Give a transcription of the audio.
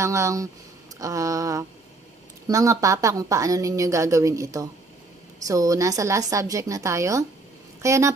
Mga papa kung paano ninyo gagawin ito. So, nasa last subject na tayo. Kaya